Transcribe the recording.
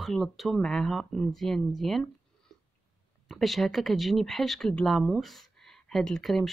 خلطتهم معاها مزيان مزيان باش هكا كتجيني بحال شكل د la mousse هاد الكريم.